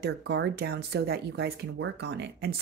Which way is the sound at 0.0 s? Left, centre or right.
Right.